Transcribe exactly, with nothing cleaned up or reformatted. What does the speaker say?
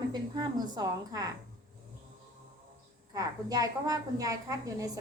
มันเป็นผ้ามือสองค่ะ ค่ะ คุณยายก็ว่าคุณยายคัดอยู่ใน